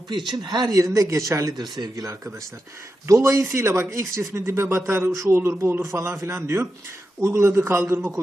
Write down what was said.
için her yerinde geçerlidir sevgili arkadaşlar. Dolayısıyla bak, X cismi dibe batar, şu olur bu olur falan filan diyor. Uyguladığı kaldırma.